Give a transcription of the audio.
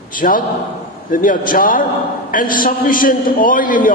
Jug, in your jar, and sufficient oil in your